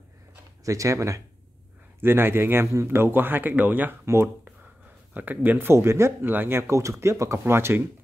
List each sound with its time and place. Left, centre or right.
0.7 s speech: right
2.0 s speech: right
4.0 s speech: right
5.1 s speech: right
6.2 s speech: right
6.7 s speech: right